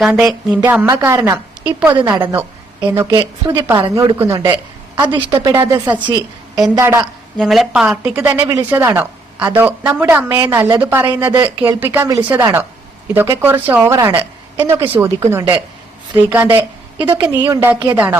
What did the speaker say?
ശ്രീകാന്തെ, നിന്റെ അമ്മ കാരണം ഇപ്പോ അത് നടന്നു എന്നൊക്കെ ശ്രുതി പറഞ്ഞു കൊടുക്കുന്നുണ്ട്. അതിഷ്ടപ്പെടാതെ സച്ചി, എന്താടാ ഞങ്ങളെ പാർട്ടിക്ക് തന്നെ വിളിച്ചതാണോ, അതോ നമ്മുടെ അമ്മയെ നല്ലത് പറയുന്നത് കേൾപ്പിക്കാൻ വിളിച്ചതാണോ? ഇതൊക്കെ കുറച്ച് ഓവറാണ് എന്നൊക്കെ ചോദിക്കുന്നുണ്ട്. ശ്രീകാന്തെ, ഇതൊക്കെ നീ ഉണ്ടാക്കിയതാണോ?